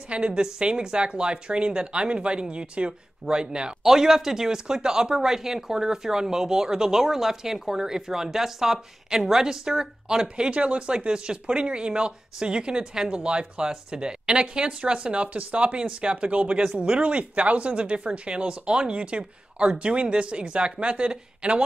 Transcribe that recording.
Attended the same exact live training that I'm inviting you to right now. All you have to do is click the upper right hand corner if you're on mobile or the lower left hand corner if you're on desktop and register on a page that looks like this. Just put in your email so you can attend the live class today. And I can't stress enough to stop being skeptical because literally thousands of different channels on YouTube are doing this exact method, and I want